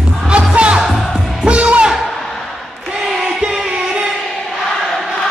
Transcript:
Up top, where you at? Can't get it.